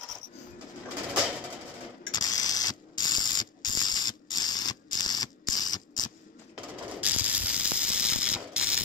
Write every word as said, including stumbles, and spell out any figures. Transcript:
(no speech)